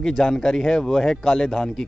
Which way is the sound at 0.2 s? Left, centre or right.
Centre.